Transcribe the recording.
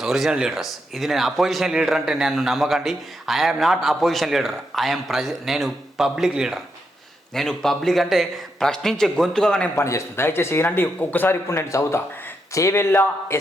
Original leaders. ఇది నేను opposition leader అంటే నన్ను నమ్మకండి. I'm not opposition leader, నేను పబ్లిక్ లీడర్. నేను పబ్లిక్ అంటే ప్రశ్నించే గొంతుగా నేను పనిచేస్తాను. దయచేసి వినండి. ఒక్కొక్కసారి ఇప్పుడు నేను చదువుతా. చేవెళ్ళ.